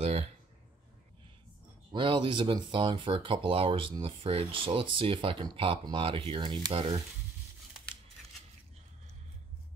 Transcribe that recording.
There. Well, these have been thawing for a couple hours in the fridge, so let's see if I can pop them out of here any better.